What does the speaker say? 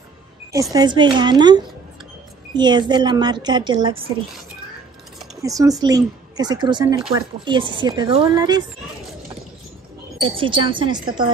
Esta es vegana y es de la marca Deluxity. Es un sling que se cruza en el cuerpo. $17. Betsey Johnson está todavía.